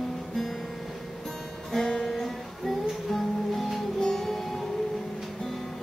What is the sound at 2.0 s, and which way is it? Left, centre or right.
Music, centre.